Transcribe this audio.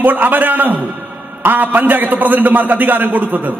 അവരാണ് ആ പഞ്ചായത്ത് പ്രസിഡന്റുമാർക്ക് അധികാരം കൊടുത്തത്.